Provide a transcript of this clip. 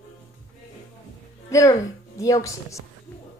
Literally, Deoxys.